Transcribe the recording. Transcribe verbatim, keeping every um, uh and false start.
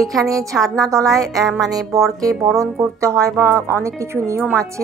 এখানে ছাদনাতলায় মানে বরকে বরণ করতে হয় বা অনেক কিছু নিয়ম আছে।